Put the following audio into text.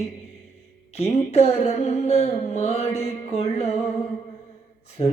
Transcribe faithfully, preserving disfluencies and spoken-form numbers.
ಕಿಂಕರನ್ನ ಮಾಡಿಕೊಳ್ಳೋ.